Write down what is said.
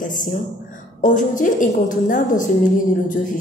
Aujourd'hui incontournable dans ce milieu de l'audiovisuel.